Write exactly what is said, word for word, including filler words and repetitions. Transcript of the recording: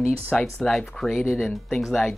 Niche sites that I've created and things that I